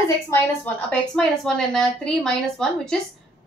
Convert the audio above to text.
X minus 1. அப்ப x minus 1 என்ன? 3 minus 1, which is